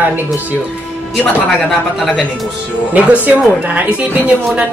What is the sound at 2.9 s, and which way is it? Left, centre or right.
Speech, right.